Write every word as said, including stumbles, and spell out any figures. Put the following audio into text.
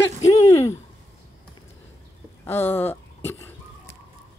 เออ